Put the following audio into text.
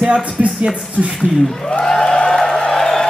Bis jetzt zu spielen.